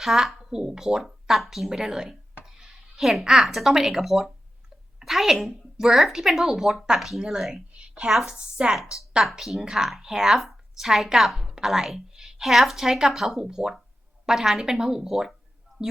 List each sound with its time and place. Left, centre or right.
0.0 s a woman's voice: centre
7.7 s a sound: right
8.1 s a woman's voice: centre
8.4 s speech: centre
9.0 s speech: centre